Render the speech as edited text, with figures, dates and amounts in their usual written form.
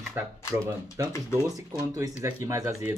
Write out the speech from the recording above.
Tá provando tanto os doces quanto esses aqui mais azedos.